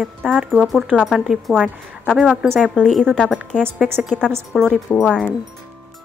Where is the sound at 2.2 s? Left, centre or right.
Centre.